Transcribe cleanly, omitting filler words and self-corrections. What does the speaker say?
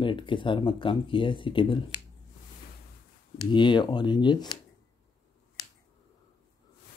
बैठ के सारा मत काम किया है सी टेबल। ये ऑरेंजेस।